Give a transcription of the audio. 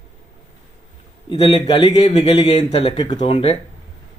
ಇದರಲ್ಲಿ ಗಳಿಗೆ ವಿಗಳಿಗೆ ಅಂತ ಲೆಕ್ಕಕ್ಕೆ ತೊಗೊಂಡ್ರೆ.